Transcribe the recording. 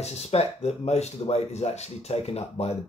I suspect that most of the weight is actually taken up by the